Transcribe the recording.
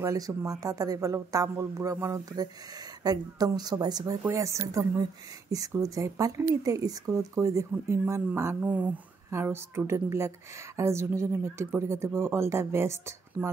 লগাই লৈছোঁ মাথাত আৰু এইফালে তামোল বুঢ়া মানুহৰ দৰে একদম চবাই চবাই গৈ আছোঁ। একদম মই স্কুলত যাই পালোঁ। এতিয়া স্কুলত গৈ দেখোন ইমান মানুহ আৰু ষ্টুডেণ্টবিলাক, আৰু যোনে যোনে মেট্ৰিক পৰীক্ষা দিব, all the best. তোমাৰ।